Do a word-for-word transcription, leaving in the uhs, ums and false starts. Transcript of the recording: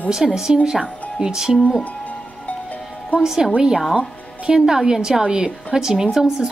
无限的欣赏与倾慕。光线微摇，天道院教育和几名宗寺。